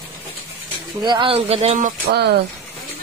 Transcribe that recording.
Ang ganda ng map ah.